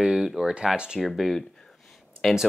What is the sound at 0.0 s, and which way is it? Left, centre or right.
Speech, centre.